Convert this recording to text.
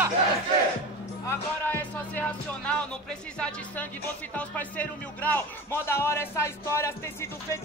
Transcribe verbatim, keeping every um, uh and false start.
Agora é só ser racional, não precisa de sangue, vou citar os parceiros mil grau. Mó da hora essa história ter sido feita.